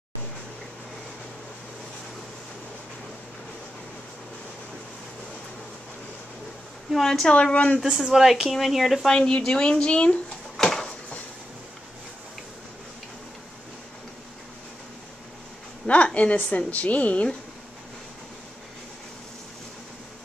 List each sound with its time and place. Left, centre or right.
6.9 s a woman's voice: centre
7.5 s a woman's voice: left
7.8 s a woman's voice: centre
9.0 s a woman's voice: centre
10.6 s a sound: centre
15.9 s a woman's voice: left